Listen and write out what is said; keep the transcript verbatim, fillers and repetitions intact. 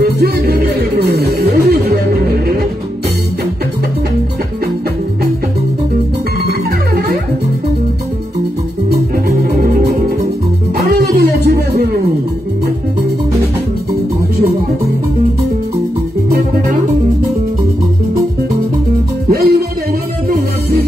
Otu.